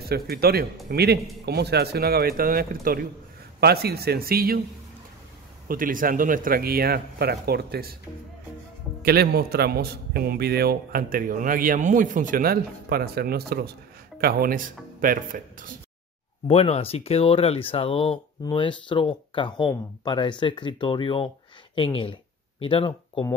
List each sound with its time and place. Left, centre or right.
0.1 s a man's voice: right
5.7 s a man's voice: right
9.0 s a man's voice: right
16.4 s speech: left